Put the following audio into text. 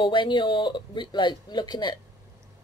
When you're like looking at